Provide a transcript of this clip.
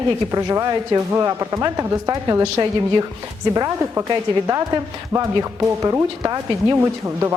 Які проживають в апартаментах. Достатньо лише їм їх зібрати, в пакеті віддати, вам їх поперуть та піднімуть до